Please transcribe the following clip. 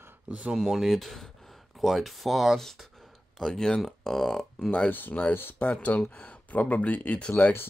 Zoom on it quite fast. Again, a nice, nice pattern. Probably it lacks